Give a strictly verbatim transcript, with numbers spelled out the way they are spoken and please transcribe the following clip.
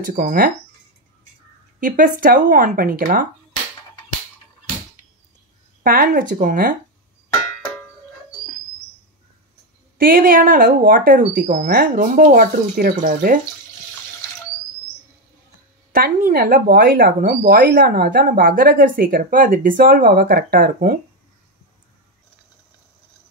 வச்சுக்கோங்க. இப்போ stove on பண்ணிக்கலாம். பேன் வச்சுக்கோங்க. தேவையான அளவு வாட்டர் ஊற்றிக்கோங்க. ரொம்ப வாட்டர் ஊற்றிடக்கூடாது. தண்ணி நல்லா பாயில் ஆகணும். பாயில் ஆனால் தான் நம்ம அகரகர் சேர்க்குறப்ப அது டிசால்வ் ஆக கரெக்டாக இருக்கும்.